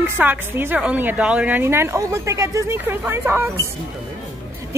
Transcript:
Socks, these are only $1.99. Oh, look, they got Disney Cruise Line socks.